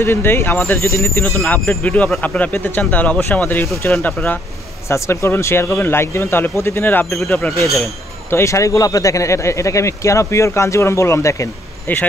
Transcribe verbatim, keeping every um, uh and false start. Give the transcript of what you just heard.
প্রতিদিন দেই। আমাদের যদি নিত্য নতুন আপডেট ভিডিও আপনারা পেতে চান তাহলে অবশ্যই আমাদের ইউটিউব চ্যানেলটা আপনারা সাবস্ক্রাইব করবেন, শেয়ার করবেন, লাইক দেবেন, তাহলে প্রতিদিনের আপডেট ভিডিও আপনারা পেয়ে যাবেন। তো এই শাড়িগুলো আপনারা দেখেন, এটাকে আমি কেন পিওর কাঞ্জিবরম বললাম, দেখেন এই শাড়ি।